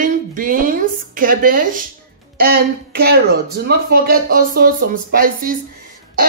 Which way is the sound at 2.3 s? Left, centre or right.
Right.